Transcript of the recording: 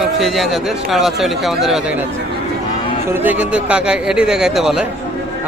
Friesian জাতের ষাঁড় বাচ্চাগুলি কেমন দরে বেচা কেনা হচ্ছে। শুরুতেই কিন্তু কাকা এটি দেখাইতে বলে।